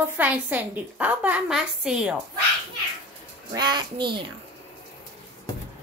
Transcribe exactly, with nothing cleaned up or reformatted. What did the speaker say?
Find something to do all by myself. Right now. Right now.